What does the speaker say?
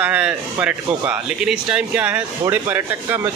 है पर्यटकों का, लेकिन इस टाइम क्या है, थोड़े पर्यटक कम है।